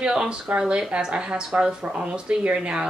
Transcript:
On Scarlett, as I have Scarlett for almost a year now.